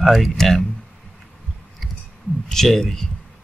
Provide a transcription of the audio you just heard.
I am Jerry.